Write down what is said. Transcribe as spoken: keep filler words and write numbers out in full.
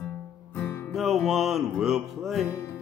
No one will play it.